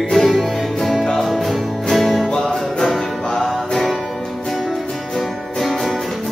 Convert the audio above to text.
ยินคำว่ารักจากปาก